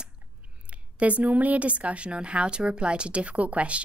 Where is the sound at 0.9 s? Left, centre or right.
Right.